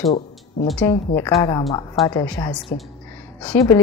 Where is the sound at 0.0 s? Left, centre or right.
Left.